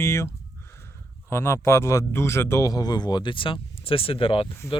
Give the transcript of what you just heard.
Вона, падла, дуже довго виводиться. Це сидерат, до